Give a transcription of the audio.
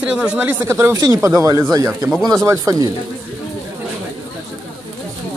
Журналисты, которые вообще не подавали заявки, могу назвать фамилии.